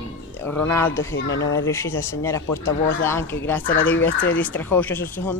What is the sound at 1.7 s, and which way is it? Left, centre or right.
Speech, centre.